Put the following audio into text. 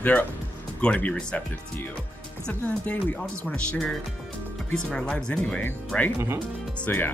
They're going to be receptive to you. Because at the end of the day, we all just want to share a piece of our lives anyway, right? Mm-hmm. So yeah.